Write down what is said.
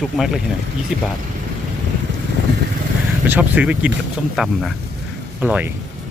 ถูกมากเลยเห็นไหม20 บาท มันชอบซื้อไปกินกับส้มตำนะ อร่อย